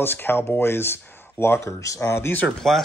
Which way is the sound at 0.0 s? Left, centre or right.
Left.